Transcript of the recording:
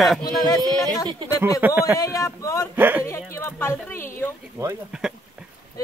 Una vez sí me pegó ella porque le dije que iba para el río. Oiga.